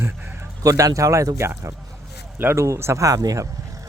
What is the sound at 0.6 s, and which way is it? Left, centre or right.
Speech, right.